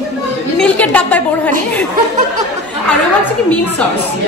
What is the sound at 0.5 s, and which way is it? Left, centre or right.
Speech, centre.